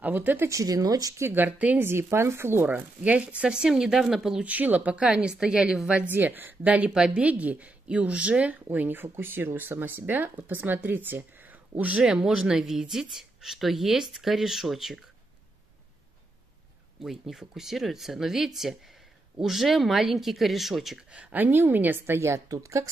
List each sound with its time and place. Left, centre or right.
0.0 s speech: right
0.5 s speech: right
1.3 s speech: right
1.8 s speech: right
2.7 s speech: right; by 4.4 s centre
4.4 s speech: right; by 5.8 s centre
6.0 s speech: right
6.9 s speech: centre
7.2 s speech: right
12.0 s speech: centre
17.0 s speech: centre
21.1 s speech: right
21.4 s speech: right
22.0 s speech: right